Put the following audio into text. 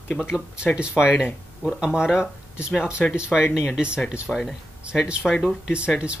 कि मतलब सेटिस्फाइड हैं, और अमारा जिसमें आप सेटिस्फाइड नहीं है, डिससेटिस्फाइड हैं। सेटिस्फाइड और डिससेटिस्फाइड।